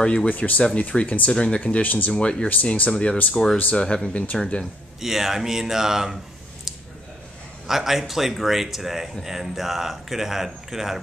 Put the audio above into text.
Are you with your 73, considering the conditions and what you're seeing some of the other scores having been turned in? Yeah, I mean, I played great today, and could have had a